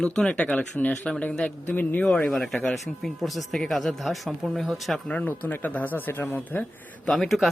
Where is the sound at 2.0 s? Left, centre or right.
Centre.